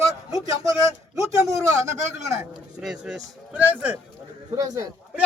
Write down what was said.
150, 150 ரூபா. என்ன பேர் சொல்லுங்கண்ணே? சுரேஷ். சுரேஷ். சுரேஷ். சுரேஷ்.